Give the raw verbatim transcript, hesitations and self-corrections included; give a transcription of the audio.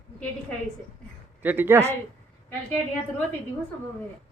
ટેટી ખાવી છે. ટેટી ક્યાં? કાલ ટેટી હાથ રોતી હતી હું શું મમ્મીને.